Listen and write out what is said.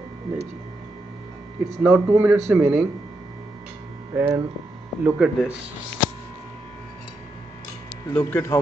It's now 2 minutes remaining, and look at this. Look at how